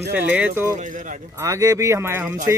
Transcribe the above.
हमसे ले तो आगे भी हमसे।